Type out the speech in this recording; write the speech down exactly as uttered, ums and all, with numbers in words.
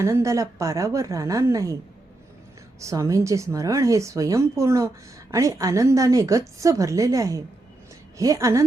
आनंदाला पारावर राहणार नाही. स्वामींचे स्मरण हे स्वयंपूर्ण आणि आनंदाने गच्च भरलेले आहे. हे आनंद.